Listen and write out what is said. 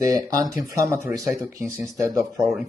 The anti-inflammatory cytokines instead of pro.